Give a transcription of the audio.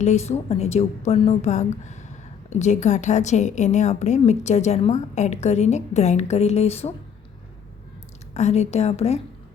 લઈશું અને જે ઉપરનો ભાગ, જે ગાંઠા છે, એને આપણે મિક્સર જારમાં એડ કરીને ગ્રાઇન્ડ કરી લઈશું. આ રીતે આપણે.